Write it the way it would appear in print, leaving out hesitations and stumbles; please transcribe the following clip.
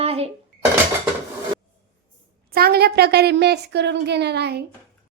आहे. चांगल्या प्रकारे मॅश करून घेणार आहे.